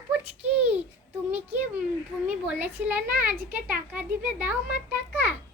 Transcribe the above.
পুচকি, তুমি বলেছিলে না আজকে টাকা দিবে, দাও মা টাকা।